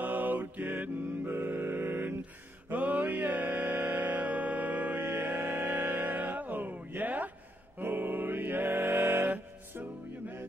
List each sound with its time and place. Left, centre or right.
0.0 s mantra: right
2.7 s music: right